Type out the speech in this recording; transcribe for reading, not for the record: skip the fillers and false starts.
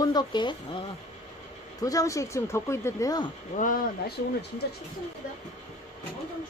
돈 덮개. 두 장씩 지금 덮고 있는데요. 와, 날씨 오늘 진짜 춥습니다. 엄청.